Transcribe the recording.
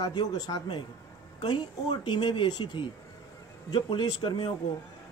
साथियों के साथ में कई और टीमें भी ऐसी थी जो पुलिस कर्मियों को।